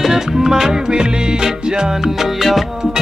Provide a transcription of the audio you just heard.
My religion, yeah.